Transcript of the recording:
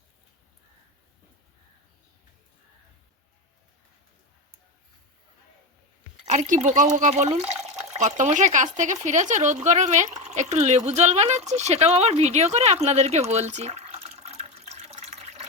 আর কি বোকা বোকা বলুন, কর্তামশাই কাছ থেকে ফিরেছে রোদ গরমে একটু লেবু জল বানাচ্ছি, সেটাও আবার ভিডিও করে আপনাদেরকে বলছি।